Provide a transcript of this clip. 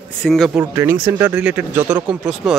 Singapore training centre related যত রকম প্রশ্ন।